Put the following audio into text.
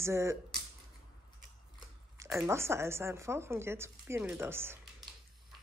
Ein Wassereis einfach und jetzt probieren wir das.